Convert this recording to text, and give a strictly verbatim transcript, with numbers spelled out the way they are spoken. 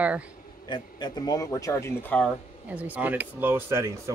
At, at the moment, we're charging the car As we speak. On its low setting. So.